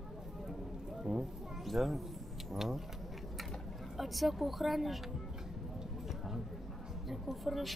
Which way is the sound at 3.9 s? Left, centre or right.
Centre.